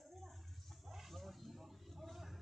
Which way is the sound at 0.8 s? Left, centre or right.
Centre.